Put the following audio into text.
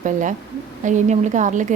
കുഴപ്പമില്ല. അത് കഴിഞ്ഞ് നമ്മൾ കാറിൽ.